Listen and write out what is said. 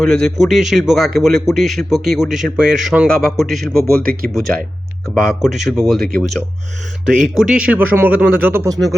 হলো যে কুটির শিল্প কাকে বলে, কুটির শিল্প কি, কুটির শিল্প এর সংজ্ঞা বা কুটির শিল্প বলতে কি বোঝায় বা কুটির শিল্প বলতে কি বোঝো। তো এই কুটির শিল্প সম্পর্কে তোমাদের যত প্রশ্ন।